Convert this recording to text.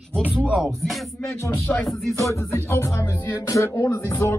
Wozu auch? Sie ist ein Mensch und scheiße, sie sollte sich auch amüsieren können, ohne sich Sorgen.